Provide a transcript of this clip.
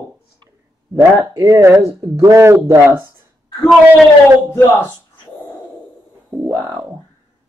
That is Goldust. Goldust! Wow.